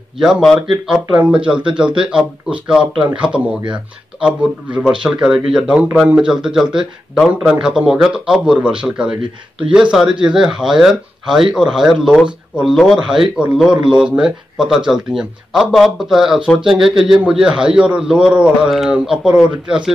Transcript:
या market up trend में चलते चलते अब उसका अप ट्रेंड खत्म हो गया तो अब वो रिवर्सल करेगी, या डाउन ट्रेंड में चलते चलते डाउन ट्रेंड खत्म हो गया तो अब वो रिवर्सल करेगी। तो ये सारी चीज़ें हायर हाई और हायर लोज और लोअर हाई और लोअर लोज में पता चलती हैं। अब आप सोचेंगे कि ये मुझे हाई और लोअर और अपर और कैसे